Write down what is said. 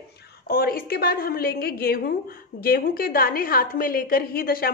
और इसके बाद हम लेंगे गेहूं। गेहूं के दाने हाथ में लेकर ही दशा।